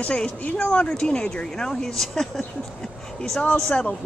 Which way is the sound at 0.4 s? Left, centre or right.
Left.